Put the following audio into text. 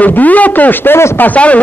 El día que ustedes pasaron.